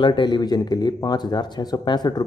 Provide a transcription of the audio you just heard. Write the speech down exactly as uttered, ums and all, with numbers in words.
Colour television के लिए पाँच हज़ार छः सौ पैंसठ।